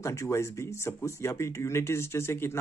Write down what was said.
Country wise भी सब कुछ। यहाँ पे यूनाइटेड स्टेट्स से कितना।